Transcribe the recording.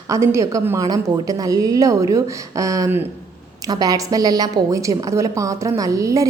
അതിന്റെയൊക്കെ മണം പോയിട്ട് നല്ല ഒരു ആ ബാഡ് സ്മെല്ലെല്ലാം പോവുകയും ചെയ്യും. അതുപോലെ പാത്രം നല്ല